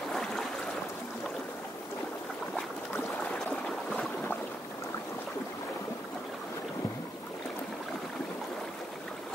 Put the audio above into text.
(no speech)